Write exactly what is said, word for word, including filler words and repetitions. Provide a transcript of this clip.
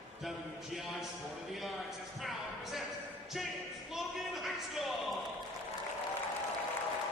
W G I Sport of the Arts is proud to present James Logan High School.